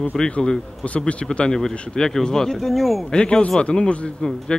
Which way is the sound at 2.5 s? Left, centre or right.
Centre.